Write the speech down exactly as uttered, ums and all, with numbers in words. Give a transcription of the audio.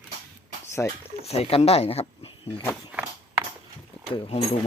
ใส่ใส่กันได้นะครับนี่ครับ เตอร์โฮมดู